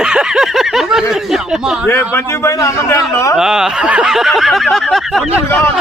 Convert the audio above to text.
ఏ బంతి పైన అన్నం తింటున్నావు.